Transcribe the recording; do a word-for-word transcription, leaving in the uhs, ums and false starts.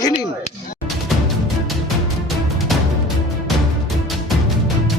নিন।